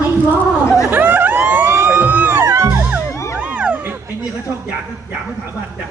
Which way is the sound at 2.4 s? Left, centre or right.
Right.